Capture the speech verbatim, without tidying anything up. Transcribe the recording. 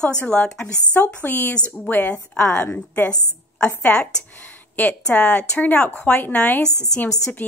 Closer look. I'm so pleased with um, this effect. It uh, turned out quite nice. It seems to be